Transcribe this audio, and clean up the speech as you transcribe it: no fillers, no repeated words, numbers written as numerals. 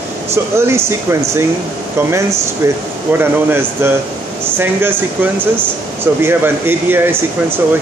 So early sequencing commenced with what are known as the Sanger sequences. So we have an ABI sequence over